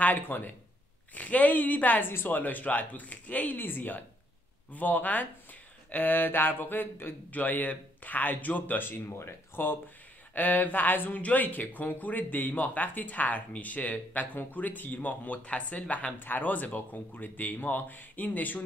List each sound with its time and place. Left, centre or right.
0.0 s speech: left
10.3 s speech: left
16.2 s speech: left